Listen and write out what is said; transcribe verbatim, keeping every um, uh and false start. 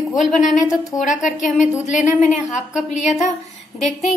घोल बनाना है तो थोड़ा करके हमें दूध लेना है। मैंने हाफ कप लिया था। देखते हैं।